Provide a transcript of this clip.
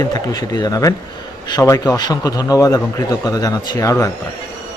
থাকলে সেটি জানাবেন। সবাইকে অসংখ্য ধন্যবাদ এবং কৃতজ্ঞতা জানাচ্ছি আরও একবার।